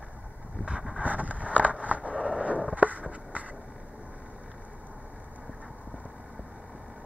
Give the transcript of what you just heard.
(no speech)